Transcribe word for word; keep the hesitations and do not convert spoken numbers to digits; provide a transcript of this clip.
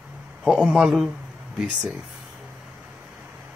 Ho'omalu, be safe.